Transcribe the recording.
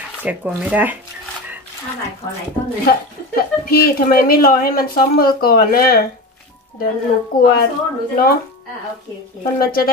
แกกลัวไม่ได้ 5 บาทขอหลายต้นเลย พี่ทำไมไม่รอให้มัน Sommer ก่อนน่ะ เดี๋ยวหนูกลัว เนาะ โอเคโอเค มันจะได้